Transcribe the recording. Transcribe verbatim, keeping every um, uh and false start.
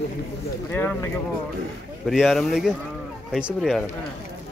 Bir yarimligi bor. Bir yarimligi? Qaysi bir yarim?